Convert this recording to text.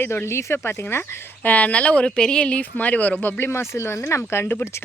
இதோட லீஃபே பார்த்தீங்கன்னா நல்ல ஒரு பெரிய லீஃப் மாதிரி வரும். பப்ளி மாசில் வந்து நம்ம கண்டுபிடிச்சிக்கலாம்.